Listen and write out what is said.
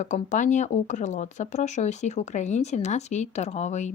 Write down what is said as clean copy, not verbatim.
Компанія «Укрлот» запрошує усіх українців на свій торговий.